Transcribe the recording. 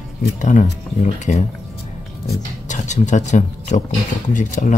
일단은 이렇게 차츰차츰 조금씩 잘라.